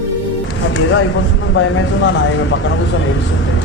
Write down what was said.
నాకు ఏదో అయిపోతుందని భయం అవుతుందా నా, ఈమె పక్కన కూర్చొని ఏడుస్తుంటే.